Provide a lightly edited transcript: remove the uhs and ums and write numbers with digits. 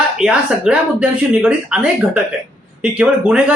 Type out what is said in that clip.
या सगळ्या मुद्द्यांशी निगडीत अनेक घटक आहेत. ही केवळ गुन्हेगारी.